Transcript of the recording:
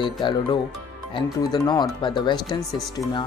de Toledo and to the north by the western Sistema